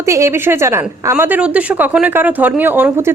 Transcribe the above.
এ বিষয়ে জানান, আমাদের উদ্দেশ্য কখনোই কারো ধর্মীয় অনুভূতি।